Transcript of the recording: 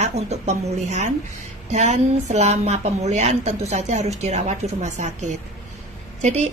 untuk pemulihan, dan selama pemulihan tentu saja harus dirawat di rumah sakit. Jadi